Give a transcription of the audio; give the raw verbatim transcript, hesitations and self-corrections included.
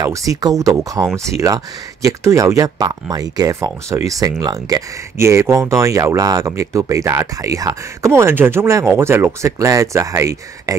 游絲高度抗磁啦，亦都有一百米嘅防水性能嘅。夜光當然有啦，咁亦都俾大家睇下。咁我印象中呢，我嗰隻綠色呢就係誒。